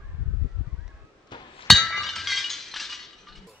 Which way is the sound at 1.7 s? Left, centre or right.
Centre.